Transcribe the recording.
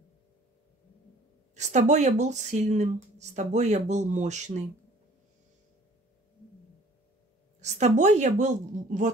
С тобой я был сильным, с тобой я был мощный. С тобой я был вот.